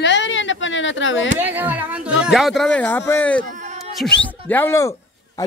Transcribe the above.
Le deberían de poner otra vez. Ya otra vez, ah, pues. Diablo.